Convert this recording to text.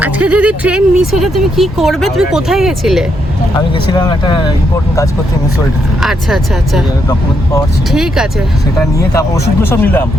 আজকে যদি train miss হয়ে যায় তুমি কি করবে? তুমি কোথায় গেছিলে? আমি গেছিলাম একটা ইম্পর্টেন্ট কাজ করতে মিউনিসিপ্যালিটিতে। আচ্ছা আচ্ছা আচ্ছা, ডকুমেন্ট পাওয়ার ছিল। ঠিক আছে। সেটা নিয়ে তারপর ওষুধগুলো সব নিলাম।